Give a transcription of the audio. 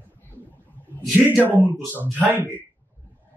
ये जब हम उनको समझाएंगे।